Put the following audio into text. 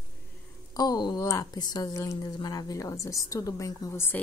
Olá, pessoas lindas, maravilhosas, tudo bem com vocês?